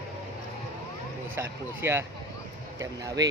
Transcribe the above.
ปูสาดปูเสียเต็มหน้าเว